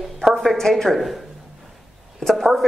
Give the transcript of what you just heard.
perfect hatred. It's a perfect